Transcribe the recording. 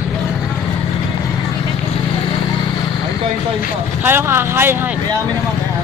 Ayun po, ayun po, ayun po. Hi, hi, hi. Kaya amin naman, kaya.